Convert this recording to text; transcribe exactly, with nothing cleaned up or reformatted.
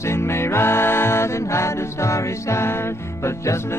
May rise and hide the starry sky, but just